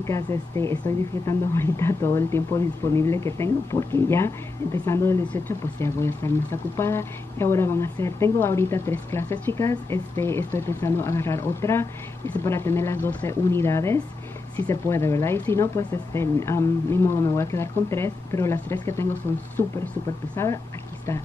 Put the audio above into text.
Chicas, estoy disfrutando ahorita todo el tiempo disponible que tengo, porque ya empezando el 18 pues ya voy a estar más ocupada. Y ahora van a ser, tengo ahorita 3 clases, chicas. Estoy pensando agarrar otra, para tener las 12 unidades, si se puede, ¿verdad? Y si no, pues ni modo, me voy a quedar con 3, pero las 3 que tengo son súper, súper pesadas. Aquí está.